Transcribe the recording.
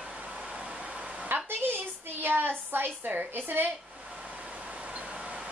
I'm thinking it's the slicer, isn't it?